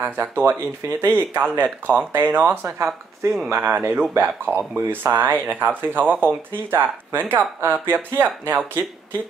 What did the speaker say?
ต่างจากตัว Infinity Gauntlet ของ Thanos นะครับซึ่งมาในรูปแบบของมือซ้ายนะครับซึ่งเขาก็คงที่จะเหมือนกับเปรียบเทียบแนวคิดที่